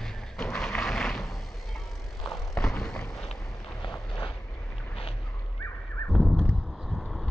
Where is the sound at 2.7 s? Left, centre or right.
Left.